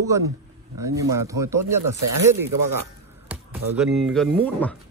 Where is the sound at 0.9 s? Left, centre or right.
Centre.